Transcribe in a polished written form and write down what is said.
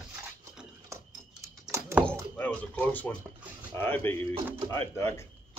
Oh, that was a close one. Hi, baby. Hi, duck.